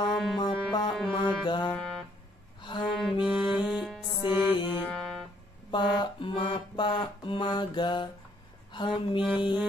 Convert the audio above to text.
म प म ग ह मी से प म प म ग ह मी।